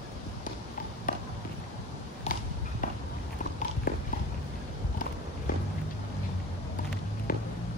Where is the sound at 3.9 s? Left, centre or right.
Left.